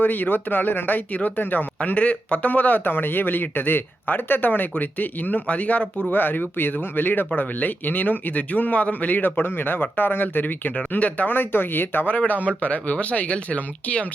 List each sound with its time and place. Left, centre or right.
0.0 s speech: left